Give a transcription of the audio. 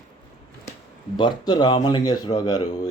భర్త రామలింగేశ్వరరావు గారు.